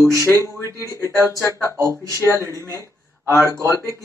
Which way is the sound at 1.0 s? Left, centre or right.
Left.